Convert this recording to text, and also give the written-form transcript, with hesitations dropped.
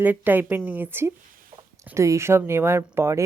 টাইপের নিয়েছি। তো এইসব নেওয়ার পরে।